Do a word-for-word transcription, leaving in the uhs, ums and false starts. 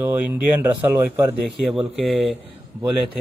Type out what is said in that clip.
तो Indian Russell wiper देखिए बोल के बोले थे।